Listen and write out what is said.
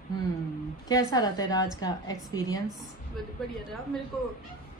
कैसा रहा तेरा आज का एक्सपीरियंस? बढ़िया रहा मेरे को।